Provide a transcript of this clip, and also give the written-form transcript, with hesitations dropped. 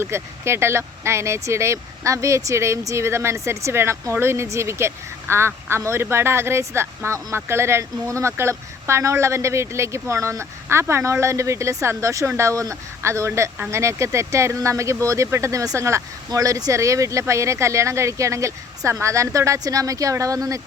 കേട്ടല്ലോ, നയനേച്ചിയുടെയും നവ്യേച്ചിയുടെയും ജീവിതം അനുസരിച്ച് വേണം മോളും ഇനി ജീവിക്കാൻ. ആ അമ്മ ഒരുപാട് ആഗ്രഹിച്ചതാ മക്കൾ മൂന്ന് മക്കളും പണമുള്ളവന്റെ വീട്ടിലേക്ക് പോകണമെന്ന്, ആ പണമുള്ളവന്റെ വീട്ടിൽ സന്തോഷം ഉണ്ടാവുമെന്ന്. അതുകൊണ്ട് അങ്ങനെയൊക്കെ തെറ്റായിരുന്നു നമുക്ക് ബോധ്യപ്പെട്ട ദിവസങ്ങളാണ്. മോളൊരു ചെറിയ വീട്ടിലെ പയ്യനെ കല്യാണം കഴിക്കുകയാണെങ്കിൽ സമാധാനത്തോടെ അച്ഛനും അമ്മയ്ക്കും അവിടെ വന്ന്.